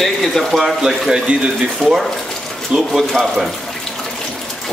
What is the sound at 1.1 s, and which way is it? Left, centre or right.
Speech, right.